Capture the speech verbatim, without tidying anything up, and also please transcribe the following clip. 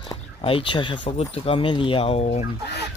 Aici și-a făcut Camelia o